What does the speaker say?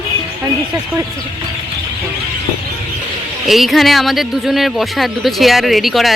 আমি বিশ্বাস করেছি। এইখানে আমাদের দুজনের বসার দুটো চেয়ার রেডি করা।